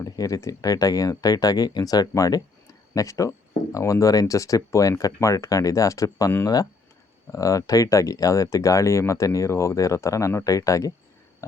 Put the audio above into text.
ನೋಡಿ, ಈ ರೀತಿ ಟೈಟಾಗಿ ಟೈಟಾಗಿ ಇನ್ಸರ್ಟ್ ಮಾಡಿ. ನೆಕ್ಸ್ಟು 1.5 ಇಂಚು ಸ್ಟ್ರಿಪ್ಪು ಏನು ಕಟ್ ಮಾಡಿ ಇಟ್ಕೊಂಡಿದ್ದೆ, ಆ ಸ್ಟ್ರಿಪ್ಪನ್ನು ಟೈಟಾಗಿ, ಯಾವುದೇ ರೀತಿ ಗಾಳಿ ಮತ್ತು ನೀರು ಹೋಗದೇ ಇರೋ ಥರ ನಾನು ಟೈಟಾಗಿ.